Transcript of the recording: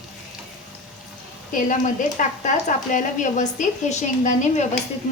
तेलामध्ये टाकताच आपल्याला व्यवस्थित हे शेंगदाणे व्यवस्थित.